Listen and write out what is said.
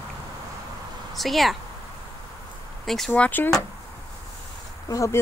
So yeah. Thanks for watching. I hope you